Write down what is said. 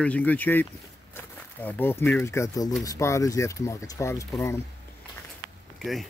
Mirrors in good shape. Both mirrors got the little spotters, the aftermarket spotters put on them. Okay.